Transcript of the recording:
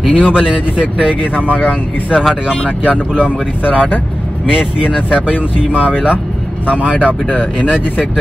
රිනියුවබල් energy sector එකේ සමාගම් ඉස්සරහට ගමනක් යන්න පුළුවන්. මොකද ඉස්සරහට මේ තියෙන සැපයුම් සීමා වෙලා සමහරවිට අපිට එනර්ජි සෙක්ටර්.